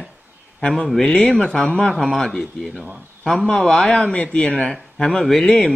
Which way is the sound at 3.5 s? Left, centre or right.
Centre.